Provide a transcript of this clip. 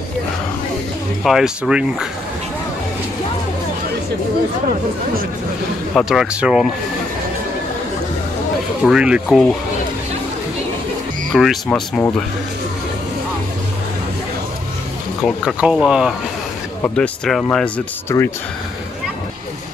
Ice rink. Attraction. Really cool. Christmas mood. Coca-Cola, pedestrianized street.